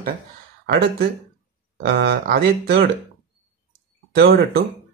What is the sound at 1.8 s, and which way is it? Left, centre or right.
Speech, right.